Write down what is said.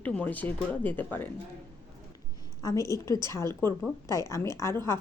একটু মরিচের গুঁড়ো দিতে পারেন। আমি একটু ঝাল করব, তাই আমি আরও হাফ।